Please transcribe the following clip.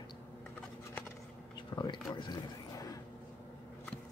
It's probably ain't worth anything.